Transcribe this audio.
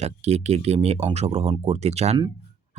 কে কে গেমে অংশগ্রহণ করতে চান?